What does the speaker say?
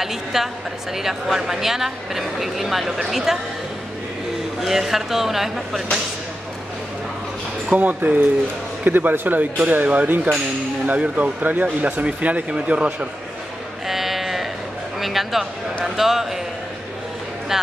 Lista para salir a jugar mañana, esperemos que el clima lo permita y dejar todo una vez más por el país. ¿Qué te pareció la victoria de Wawrinka en el Abierto de Australia y las semifinales que metió Roger? Me encantó, me encantó.